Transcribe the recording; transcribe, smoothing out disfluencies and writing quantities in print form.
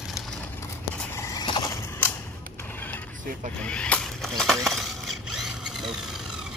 See if I can go through. Nope.